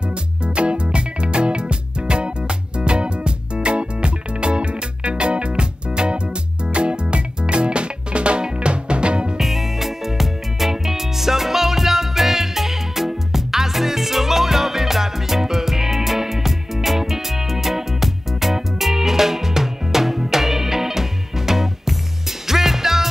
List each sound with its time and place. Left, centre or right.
0.1 s music: right
9.4 s music: centre